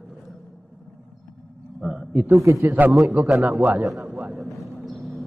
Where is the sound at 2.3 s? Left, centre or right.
Right.